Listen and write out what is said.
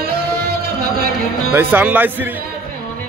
Ndeysaan Laye Siri.